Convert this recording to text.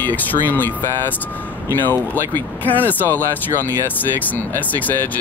Extremely fast, you know, like we kind of saw last year on the S6 and S6 Edge.